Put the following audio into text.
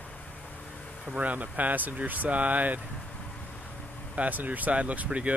Come around the passenger side. Passenger side looks pretty good.